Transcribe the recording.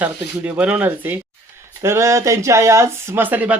सार्थक video बनवणारच आहे. तर त्यांची आई आज मसाले भात.